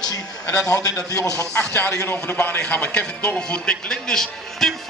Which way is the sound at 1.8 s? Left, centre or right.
Left.